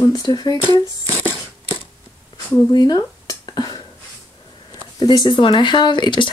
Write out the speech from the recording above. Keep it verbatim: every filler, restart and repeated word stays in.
Wants to focus? Probably not. But this is the one I have. It just